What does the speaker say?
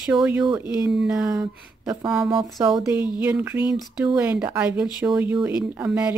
Show you in the form of South Asian creams too, and I will show you in American.